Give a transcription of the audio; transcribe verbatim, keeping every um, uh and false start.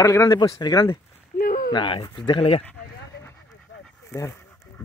Agarra el grande, pues, el grande. No. Nah, pues déjala ya. Déjala.